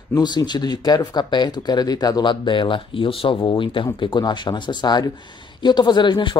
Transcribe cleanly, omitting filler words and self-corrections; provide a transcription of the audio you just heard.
No sentido de quero ficar perto, quero deitar do lado dela e eu só vou interromper quando eu achar necessário. E eu tô fazendo as minhas